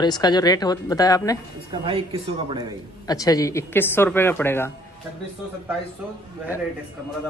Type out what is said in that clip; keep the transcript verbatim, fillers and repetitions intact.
और इसका जो रेट हो बताया आपने? इसका भाई इक्कीस सौ का पड़ेगा ये। अच्छा जी, इक्कीस सौ रुपये का पड़ेगा। छब्बीस सौ सत्ताईस सौ जो है रेट इसका।